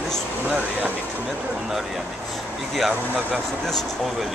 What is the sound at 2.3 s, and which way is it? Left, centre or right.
Speech, centre.